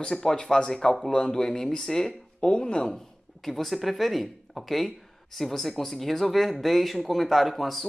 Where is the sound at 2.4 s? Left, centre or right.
Left.